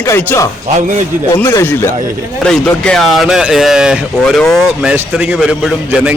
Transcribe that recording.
കഴിച്ചോ? ഒന്നും കഴിച്ചില്ല. ഒന്നും കഴിച്ചില്ല. ഇതൊക്കെയാണ് ഓരോ മേസ്തറിങ് വരുമ്പോഴും.